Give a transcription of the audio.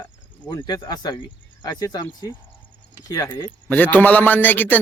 गुंठेच असावी, अशीच आमची ही आहे. म्हणजे तुम्हाला मान्य आहे की?